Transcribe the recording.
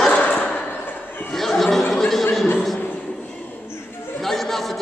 Yeah, yo no me amigos. Nadie me hace.